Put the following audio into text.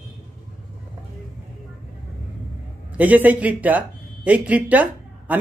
এই যে সেই ক্লিপটা, এই ক্লিপটা।